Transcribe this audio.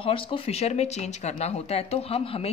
Horse को Fisher में change करना होता है तो हम हमेशा।